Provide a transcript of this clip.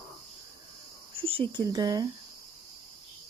Şu şekilde.